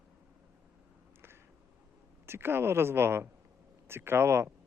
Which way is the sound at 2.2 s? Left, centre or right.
Right.